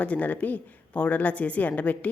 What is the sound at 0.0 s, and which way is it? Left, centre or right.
A woman's voice, left.